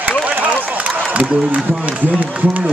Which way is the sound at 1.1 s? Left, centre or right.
Right.